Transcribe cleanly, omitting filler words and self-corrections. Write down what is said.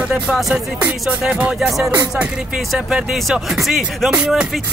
Te paso el sacrificio, te voy a hacer un sacrificio en perdicio. Sí, lo mío es ficticio.